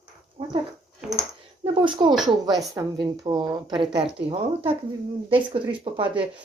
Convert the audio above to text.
Отак. Не обов'язково, що весь там він перетерти його. Отак десь котрийсь попаде.